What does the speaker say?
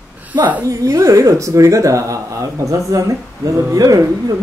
まあ、いろいろ作り方、まあ、雑談ね。雑談いろいろ。